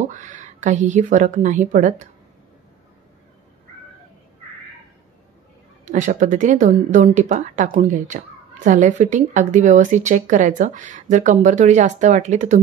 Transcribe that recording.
काहीही फरक नाही पडत. अशा पद्धतीने दोन दोन टिपा टाकून घ्यायच्या. झालंय फिटिंग, अगदी व्यवस्थित चेक करायचं. जर कंबर थोडी जास्त वाटली तर तुम्ही